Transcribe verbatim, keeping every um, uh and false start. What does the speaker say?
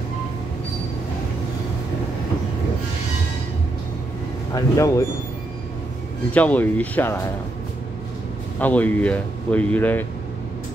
啊，你叫尾，你叫鮪鱼下来啊！啊，鮪鱼嘞，鮪鱼嘞。